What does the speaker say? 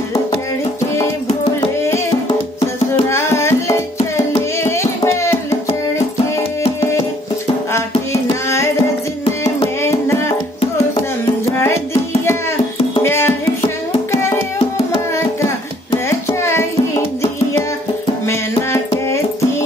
चढ़ के भोले ससुराल चले बैल चढ़ के। आके नारद ने मैना को समझा दिया, ब्याह शंकर उमा का रचा ही दिया। मैना कहती।